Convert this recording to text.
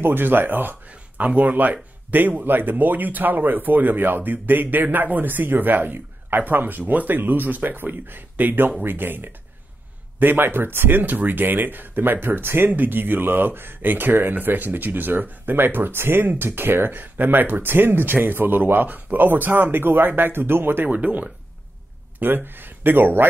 Just like, oh, I'm going like, they like the more you tolerate for them, y'all, they're not going to see your value. I promise you, once they lose respect for you, they don't regain it. They might pretend to regain it. They might pretend to give you the love and care and affection that you deserve. They might pretend to care. They might pretend to change for a little while. But over time, they go right back to doing what they were doing. You know? They go right